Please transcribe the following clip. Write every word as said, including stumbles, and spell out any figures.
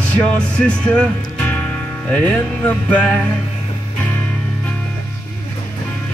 Your sister in the back.